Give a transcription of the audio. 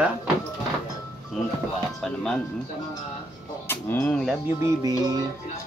Gwapa naman. Love you, baby.